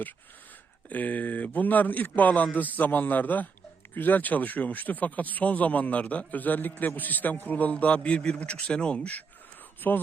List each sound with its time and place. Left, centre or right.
0.9 s speech: left
9.8 s speech: left